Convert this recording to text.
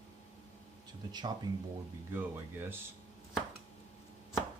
To the chopping board we go, I guess.